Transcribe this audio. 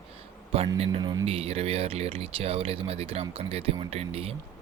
12 నుండి 26 లీటర్లు ఇచ్చే ఆవులు అయితే మా దగ్గర అమ్మకానికి అయితే ఉంటాయండి.